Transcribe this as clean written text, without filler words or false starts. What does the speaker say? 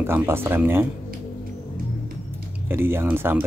Kampas remnya. Jadi jangan sampai